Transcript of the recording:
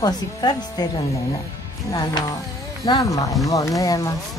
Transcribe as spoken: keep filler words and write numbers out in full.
こうしっかりしてるんでね、あの何枚も縫えます。